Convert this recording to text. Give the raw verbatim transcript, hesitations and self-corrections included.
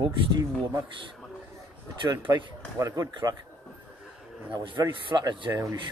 Steve Womack's, the Turnpike. What a good crack. And I was very flattered uh, when he